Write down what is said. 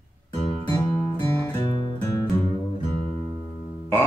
(no speech)